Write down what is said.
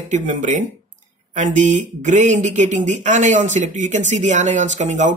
Membrane, and the gray indicating the anion selective. You can see the anions coming out.